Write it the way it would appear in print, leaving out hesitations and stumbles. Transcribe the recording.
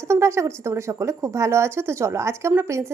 তোমরা আশা করছি তোমরা সকলে খুব ভালো আছো। তো চলো আজকে আমরা প্রিন্সেস।